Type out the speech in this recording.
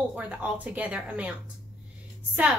Or the altogether amount. So.